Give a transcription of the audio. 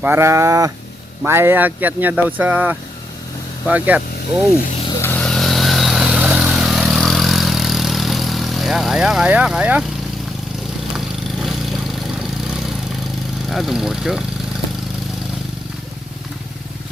Para maiakyat niya daw sa paakyat. Oh. Kaya, kaya, kaya, kaya. Ah, dumurcho.